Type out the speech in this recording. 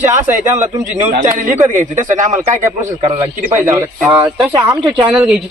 असं आहे, त्यांना तुमची न्यूज चॅनल विकत घ्यायची, त्यासाठी आम्हाला काय काय प्रोसेस करावं लागेल, किती पैसे द्यावे लागतील? तसं आमच्या चॅनल घ्यायची.